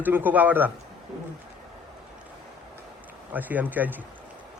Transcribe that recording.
तुम्ही खूप आवडता अशी आमची आजी.